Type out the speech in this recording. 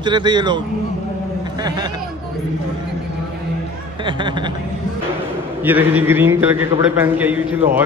रहे थे ये लोग। ये देखिए जी, ग्रीन कलर के कपड़े पहन के आई हुई थी लाहौर।